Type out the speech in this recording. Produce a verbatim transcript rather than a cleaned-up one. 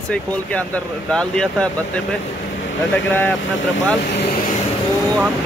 से खोल के अंदर डाल दिया था, बत्ते पे लटक रहा है अपना त्रिपाल। तो हम।